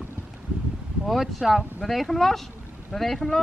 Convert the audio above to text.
Goed zo. Beweeg hem los. Beweeg hem los.